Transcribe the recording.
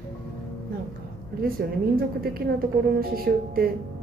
なんかあれですよね、民族的なところの刺繍って。